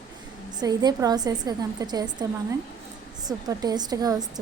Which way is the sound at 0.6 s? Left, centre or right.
Centre.